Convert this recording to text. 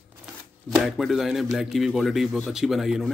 Black में design है, black की भी क्वालिटी बहुत अच्छी बनाई है इन्होंने।